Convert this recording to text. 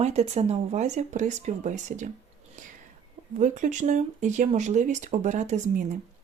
Майте це на увазі при співбесіді. Виключною є можливість обирати зміни.